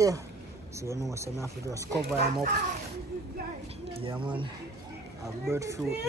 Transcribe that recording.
Yeah. So you know, so I have to just cover them up. Yeah, man. A breadfruit.